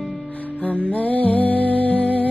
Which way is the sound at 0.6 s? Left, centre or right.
Left.